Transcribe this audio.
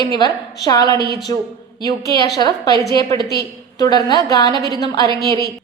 എന്നിവർ ഷാളണിയിച്ചു. UK Ashraf പരിചയപ്പെടുത്തി. തുടർന്ന് ഗാനവിരുന്നും അരങ്ങേറി.